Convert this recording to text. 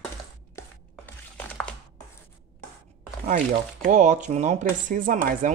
Aí, ó, ficou ótimo, não precisa mais. É